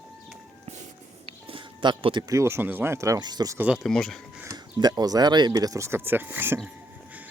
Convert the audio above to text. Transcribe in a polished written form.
Так потепліло, що не знаю, треба щось розказати, може, де озера є біля Трускавця.